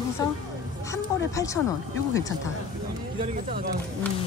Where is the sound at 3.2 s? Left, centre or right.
Right.